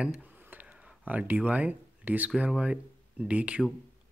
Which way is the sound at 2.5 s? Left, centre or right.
Right.